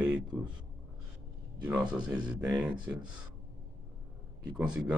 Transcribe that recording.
Leitos de nossas residências, que consigamos.